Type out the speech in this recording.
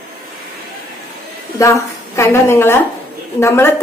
ഇതാ കണ്ടോ നിങ്ങള്, നമ്മള്.